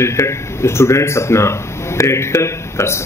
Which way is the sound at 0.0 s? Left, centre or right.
Left.